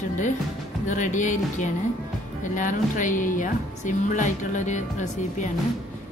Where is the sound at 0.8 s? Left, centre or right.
Left.